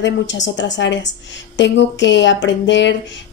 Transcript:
de muchas otras áreas. Tengo que aprender.